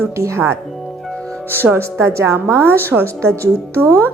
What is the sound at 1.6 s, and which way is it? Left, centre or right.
Speech, right.